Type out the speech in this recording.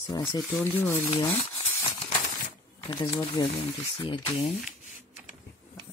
So as I told you earlier, that is what we are going to see again.